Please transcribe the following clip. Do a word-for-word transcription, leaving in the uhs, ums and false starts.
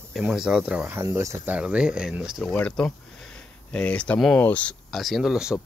Hemos estado trabajando esta tarde en nuestro huerto. Eh, estamos haciendo los